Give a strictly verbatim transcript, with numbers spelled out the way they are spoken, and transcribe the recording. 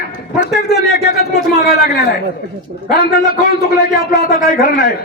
प्रत्येक जण एक एकच मत मागायला लागलेला आहे, कारण त्यांना कळून चुकलंय की आपलं आता काही खरं नाही.